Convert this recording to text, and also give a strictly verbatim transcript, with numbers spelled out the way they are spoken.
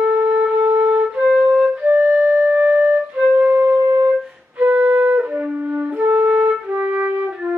(no speech)